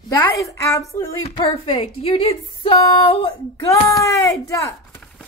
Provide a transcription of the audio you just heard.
That is absolutely perfect. You did so good.